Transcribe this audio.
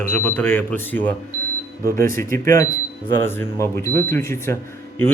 Вже батарея просіла до 10,5. Зараз він, мабуть, виключиться. І ви